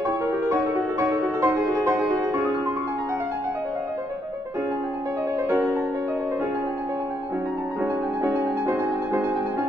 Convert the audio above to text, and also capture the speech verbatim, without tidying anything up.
(no speech)